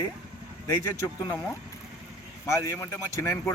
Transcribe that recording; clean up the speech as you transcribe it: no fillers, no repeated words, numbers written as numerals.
దయచేసి చెప్తున్నాము. మాది ఏమంటే మా చిన్న కూడా.